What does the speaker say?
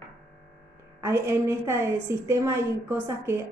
En este sistema hay cosas que